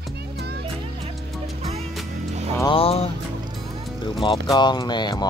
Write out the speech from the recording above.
Đó, được một con nè.